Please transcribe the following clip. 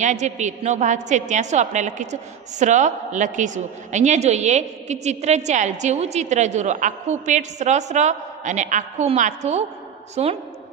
જે પેટનો ભાગ છે ત્યાં શું આપણે લખીશું? સ્ર લખીશું. અહીંયા જોઈએ કે ચિત્ર 4 જેવું ચિત્ર દોરો, આખું પેટ સ્ર સ્ર અને આખું માથું શું?